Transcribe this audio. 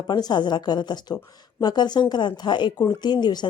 आपण साजरा करत असतो. मकर संक्रांत हा एकूण 3 दिवसांचा.